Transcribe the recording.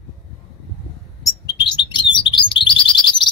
(no speech)